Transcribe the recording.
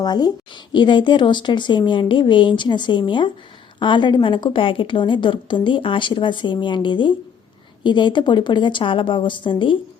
ఇదైతే రోస్టెడ్ సేమియా అండి, వేయించిన సేమియా. ఆల్రెడీ మనకు ప్యాకెట్లోనే దొరుకుతుంది. ఆశీర్వాద్ సేమియా అండి ఇది. ఇదైతే పొడి పొడిగా చాలా బాగా వస్తుంది.